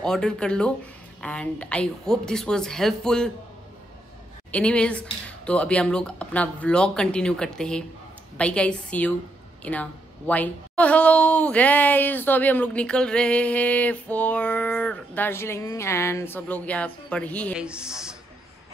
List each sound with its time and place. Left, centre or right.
0.0 s a woman's voice: centre
4.5 s a woman's voice: centre